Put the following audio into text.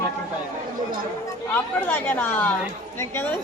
అప్పుడు దాకేనా? నీకేదో.